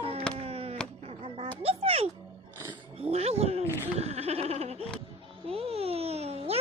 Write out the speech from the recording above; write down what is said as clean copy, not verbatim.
How about this one? Lion.